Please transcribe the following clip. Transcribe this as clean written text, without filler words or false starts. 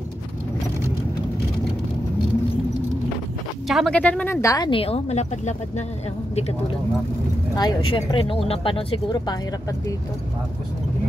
Tsaka maganda naman ang daan eh, oh. Malapad-lapad na, oh, hindi katulad. Tayo, syempre, noong unang panahon siguro, pahirapan dito. Marcos na.